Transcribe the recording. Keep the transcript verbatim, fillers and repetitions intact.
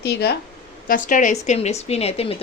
ఇక custard ice cream రెసిపీని అయితే మీతో.